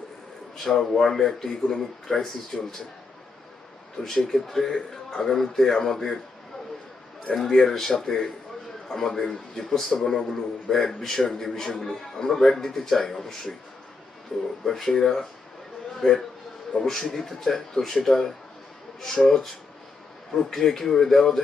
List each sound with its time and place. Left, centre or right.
0.5 s a man's voice: centre
3.9 s a man's voice: centre
7.5 s a man's voice: centre
14.6 s a man's voice: centre